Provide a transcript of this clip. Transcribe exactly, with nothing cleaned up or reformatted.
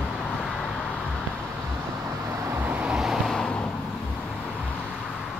(no speech)